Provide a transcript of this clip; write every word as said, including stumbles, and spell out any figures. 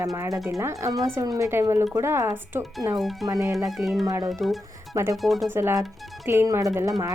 ಮಾಡೋದಿಲ್ಲ. ಅಮಾವಾಸ್ಯೆ ಹುಣ್ಣಿಮೆ ಟೈಮಲ್ಲೂ ಕೂಡ ಅಷ್ಟು ನಾವು ಮನೆಯೆಲ್ಲ ಕ್ಲೀನ್ ಮಾಡೋದು ಮತ್ತು ಫೋಟೋಸ್ ಎಲ್ಲ ಕ್ಲೀನ್ ಮಾಡೋದೆಲ್ಲ.